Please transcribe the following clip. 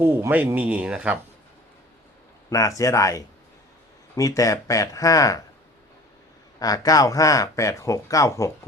คู่ไม่มีนะครับ น่าเสียดาย มีแต่ 85 95 86 96